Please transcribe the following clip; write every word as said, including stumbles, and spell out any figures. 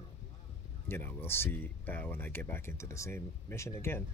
You know, we'll see uh, when I get back into the same mission again.